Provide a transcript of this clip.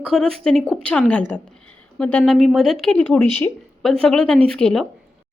खरंच त्यांनी खूप छान घालतात. मग त्यांना मी मदत केली थोडीशी, पण सगळं त्यांनीच केलं.